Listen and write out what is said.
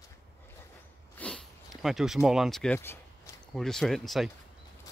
Might do some more landscapes. We'll just wait and see.